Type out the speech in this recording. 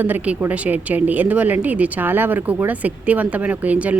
అందరికీ కూడా షేర్ చేయండి. ఎందువల్లంటే ఇది చాలా వరకు కూడా శక్తివంతమైన ఒక ఏంజల్.